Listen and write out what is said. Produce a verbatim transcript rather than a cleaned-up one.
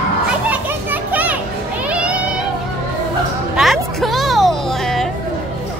I can't get the cake. That's cool.